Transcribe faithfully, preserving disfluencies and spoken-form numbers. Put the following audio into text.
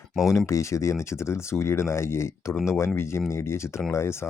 മൗനം പേശിയത് എന്ന ചിത്രത്തിൽ സൂര്യയുടെ നായികയായി. തുടർന്ന് വൻ വിജയം നേടിയ ചിത്രങ്ങളായ.